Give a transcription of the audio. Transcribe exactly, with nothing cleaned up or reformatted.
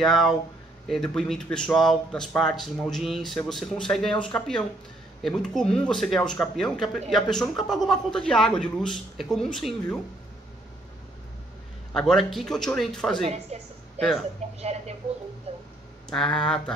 É, depoimento pessoal das partes, uma audiência, você consegue ganhar usucapião. É muito comum você ganhar usucapião que a, e a pessoa nunca pagou uma conta de água, de luz. É comum sim, viu? Agora, o que que eu te oriento a fazer? Parece que essa, É. essa gera devoluta. Ah, tá.